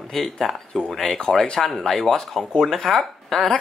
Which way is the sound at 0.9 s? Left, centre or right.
Centre.